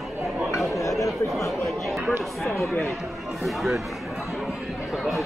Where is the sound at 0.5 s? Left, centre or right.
Left.